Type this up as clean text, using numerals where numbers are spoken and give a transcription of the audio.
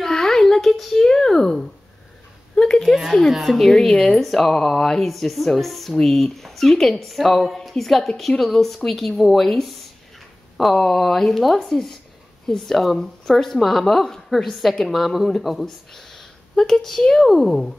Hi, look at you. Look at this handsome Here he is. Oh, he's just so sweet. So you can, oh, he's got the cute little squeaky voice. Oh, he loves his first mama, or his second mama, who knows. Look at you.